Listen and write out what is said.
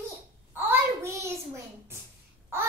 He always went.